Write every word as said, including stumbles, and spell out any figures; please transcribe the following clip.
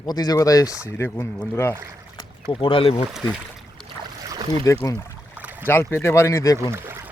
প্রতিযোগিতায় এসেছি। দেখুন বন্ধুরা, কোকোডালে ভর্তি, শুধু দেখুন, জাল পেতে পারিনি দেখুন।